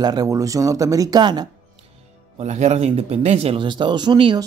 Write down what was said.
La Revolución Norteamericana o las guerras de independencia de los Estados Unidos.